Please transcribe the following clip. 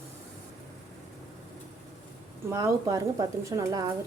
மாவு பாருங்கள், 10 நிமிஷம் நல்லா ஆகுது.